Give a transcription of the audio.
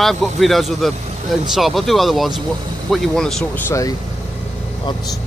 I've got videos of the inside, but I'll do other ones, what you want to sort of see. I'll